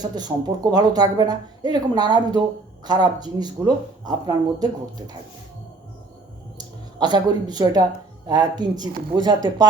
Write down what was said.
সাথে সম্পর্ক ভালো থাকবে না। এরকম নানাবিধ খারাপ জিনিসগুলো আপনার মধ্যে ঘটতে থাকবে। আশা করি বিষয়টা কিঞ্চিত বোঝাতে পার।